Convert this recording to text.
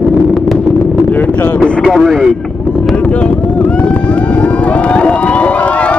Here it comes. Discovery. Here it comes.